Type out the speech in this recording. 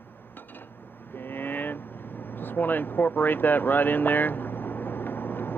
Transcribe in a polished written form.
And just want to incorporate that right in there.